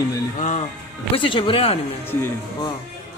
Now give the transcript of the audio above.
Ah. Questi c'è pure anime? Sì. Wow.